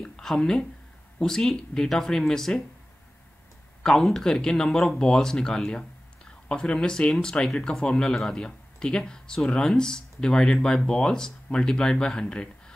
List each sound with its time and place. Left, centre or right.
0.0 s speech: centre
3.8 s speech: centre